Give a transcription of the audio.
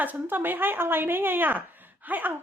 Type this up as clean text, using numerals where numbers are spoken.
ฉันจะไม่ให้อะไรได้ไงอ่ะ ให้อัง